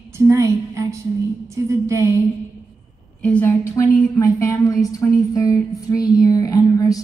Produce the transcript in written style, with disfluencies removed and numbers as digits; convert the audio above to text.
Tonight, actually, to the day, is my family's 23-year anniversary.